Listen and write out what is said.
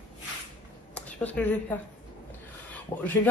Je sais pas ce que je vais faire. Bon, je vais bien.